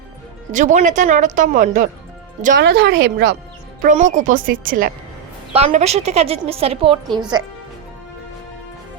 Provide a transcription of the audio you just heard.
যুব নেতা নরোত্তম মণ্ডল, জলধর হেমব্রম প্রমুখ উপস্থিত ছিলেন। পাণ্ডবের সাথে কাজিত মিস্টার রিপোর্ট নিউজে।